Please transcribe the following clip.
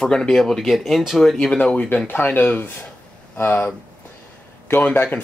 We're going to be able to get into it, even though we've been kind of going back and